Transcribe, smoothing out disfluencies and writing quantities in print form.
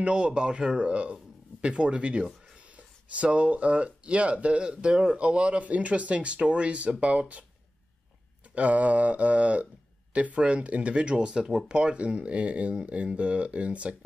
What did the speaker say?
Know about her before the video. So yeah, there are a lot of interesting stories about different individuals that were part in